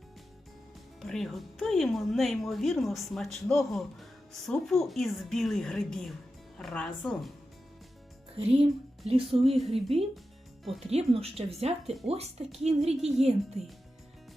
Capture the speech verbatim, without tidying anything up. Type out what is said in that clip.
Приготуємо неймовірно смачного супу із білих грибів разом. Крім лісових грибів, потрібно ще взяти ось такі інгредієнти.